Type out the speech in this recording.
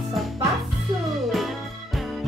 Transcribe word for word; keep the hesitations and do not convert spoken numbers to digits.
Passo a passo.